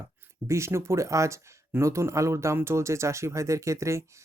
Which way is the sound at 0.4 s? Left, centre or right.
Right.